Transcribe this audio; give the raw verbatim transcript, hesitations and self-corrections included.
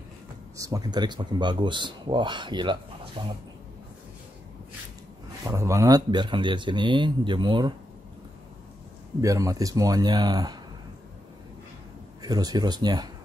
Semakin terik semakin bagus. Wah, gila, panas banget. Panas banget, biarkan dia di sini jemur biar mati semuanya virus-virusnya.